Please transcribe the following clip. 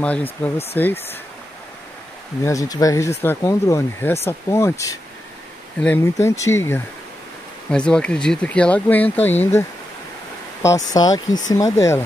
Imagens para vocês e a gente vai registrar com o drone. Essa ponte, ela é muito antiga, mas eu acredito que ela aguenta ainda passar aqui em cima dela.